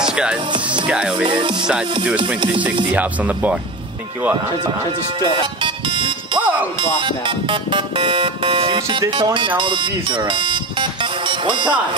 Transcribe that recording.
This guy over here decides to do a swing 360, hops on the bar. Think you are, huh? Still. Whoa! O'clock now. See what you did, Tony? Now all the bees are around. One time.